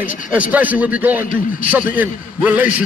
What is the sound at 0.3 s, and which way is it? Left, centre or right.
A man's voice, centre.